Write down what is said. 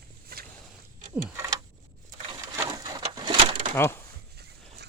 เอา